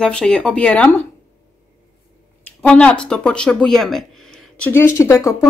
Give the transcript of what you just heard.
Zawsze je obieram. Ponadto potrzebujemy 30 deko.